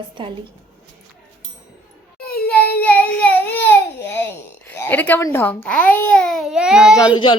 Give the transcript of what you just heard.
থালি। এটা কেমন ঢং? না, জল জল।